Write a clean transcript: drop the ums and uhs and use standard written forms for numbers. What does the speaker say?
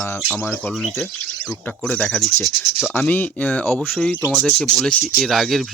আমার কলোনিতে টুকটাক করে দেখা দিচ্ছে। তো আমি অবশ্যই তোমাদেরকে বলেছি এর আগের।